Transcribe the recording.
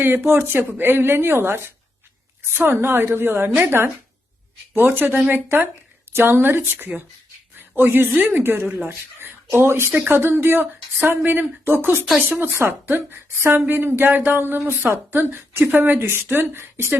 Borç yapıp evleniyorlar. Sonra ayrılıyorlar. Neden? Borç ödemekten canları çıkıyor. O yüzüğü mü görürler? O işte kadın diyor, sen benim 9 taşımı sattın, sen benim gerdanlığımı sattın, küpeme düştün. İşte.